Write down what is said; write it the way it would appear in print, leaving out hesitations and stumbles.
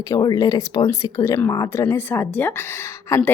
ಒಳ್ಳೆ ರೆಸ್ಪಾನ್ಸ್ ಸಿಕ್ಕಿದ್ರೆ ಮಾತ್ರನೇ ಸಾಧ್ಯ ಅಂತ.